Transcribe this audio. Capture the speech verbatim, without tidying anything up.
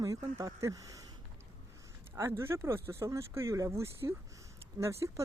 Мої контакти. А дуже просто, Солнышко Юля, в усіх, на всіх.